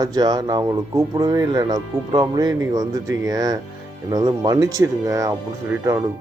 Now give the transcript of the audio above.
ராஜா, நான் உங்களை கூப்பிடவே இல்லை, நான் கூப்பிடாமலே நீங்கள் வந்துட்டீங்க, என்னை வந்து மன்னிச்சிடுங்க அப்படின்னு சொல்லிட்டு அவனுக்கு.